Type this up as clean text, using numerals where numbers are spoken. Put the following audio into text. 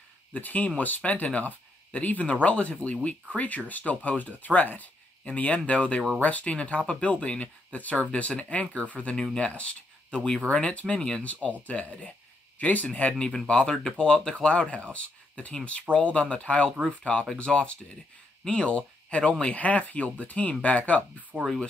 The team was spent enough that even the relatively weak creature still posed a threat. In the end, though, they were resting atop a building that served as an anchor for the new nest, the Weaver and its minions all dead. Jason hadn't even bothered to pull out the Cloudhouse. The team sprawled on the tiled rooftop, exhausted. Neil had only half healed the team back up before he was